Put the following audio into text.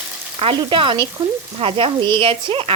আলুটা অনেকক্ষণ ভাজা হয়ে গেছে।